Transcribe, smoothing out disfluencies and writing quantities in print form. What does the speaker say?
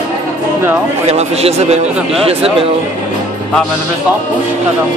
Não, foi Aquela foi Jezebel. Jezebel. Ah, mas foi só um puxa cada um.